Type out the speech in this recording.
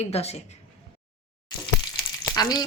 দশেক। আমি।